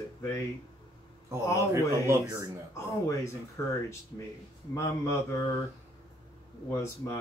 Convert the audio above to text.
They I love hearing that. Always encouraged me. My mother was my